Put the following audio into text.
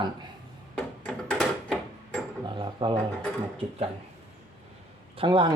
แล้วเราก็มาจุดกัน ข้างล่าง